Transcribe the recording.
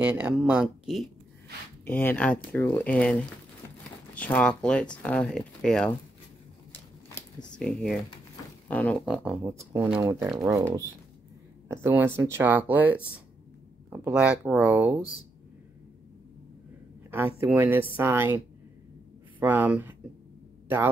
In a monkey, and I threw in chocolates. It fell. Let's see here. I don't know, uh-oh, what's going on with that rose. I threw in some chocolates, a black rose. I threw in this sign from Dollar.